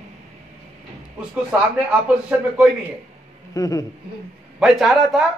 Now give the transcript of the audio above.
उसको सामने अपोजिशन में कोई नहीं है। मैं चाह रहा था।